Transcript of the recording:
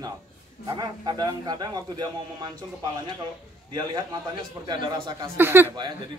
Karena kadang-kadang waktu dia mau memancung kepalanya, kalau dia lihat matanya seperti ada rasa kasihan ya Pak ya. Jadi